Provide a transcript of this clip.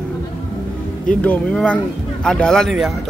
Indomie memang andalan ini ya.